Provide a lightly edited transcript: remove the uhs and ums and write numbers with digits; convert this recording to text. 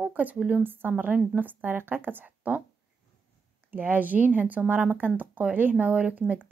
وكتوليو مستمرين بنفس الطريقة، كتحطوا العجين. هانتوما راه ما كندقوا عليه ما والو كما قلت.